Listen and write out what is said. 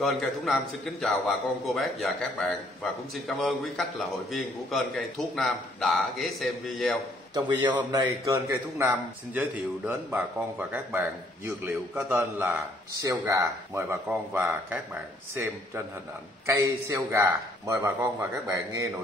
Kênh Cây Thuốc Nam xin kính chào bà con, cô bác và các bạn, và cũng xin cảm ơn quý khách là hội viên của kênh Cây Thuốc Nam đã ghé xem video. Trong video hôm nay, kênh Cây Thuốc Nam xin giới thiệu đến bà con và các bạn dược liệu có tên là xeo gà. Mời bà con và các bạn xem trên hình ảnh cây xeo gà. Mời bà con và các bạn nghe nội